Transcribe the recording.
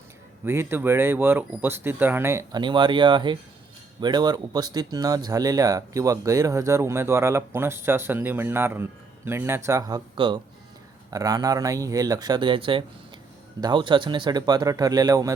विहित वेळेवर उपस्थित राहणे अनिवार्य आहे. वेळेवर उपस्थित न झालेल्या किंवा गैरहजर उमेदवाराला पुनश्च संधी मिळण्याचा हक्क राहणार नाही, हे लक्षात घ्यायचं आहे. धाव चाचणीसाठी पात्र ठरलेल्या उमेदवार.